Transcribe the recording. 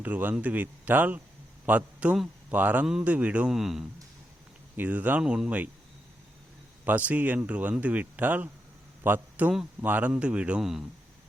வந்துவிட்டால் பத்தும் பறந்துவிடும். இதுதான் உண்மை. பசி என்று வந்துவிட்டால் பத்தும் மறந்துவிடும்.